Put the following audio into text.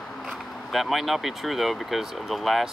That might not be true though, because of the last